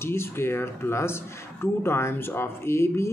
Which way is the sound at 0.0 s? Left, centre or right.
Left.